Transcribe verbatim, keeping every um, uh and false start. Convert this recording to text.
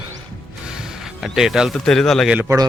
అంటే ఎటు వెళ్తే తెలియదు, అలాగ వెళ్ళిపోవడం.